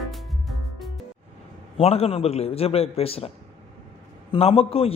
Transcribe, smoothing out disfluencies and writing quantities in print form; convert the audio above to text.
வணக்கம் நண்பர்களே, விஜயபிரயாக் பேசுகிறேன். நமக்கும்.